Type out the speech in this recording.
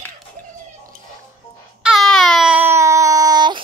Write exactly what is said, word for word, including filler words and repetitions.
Ah.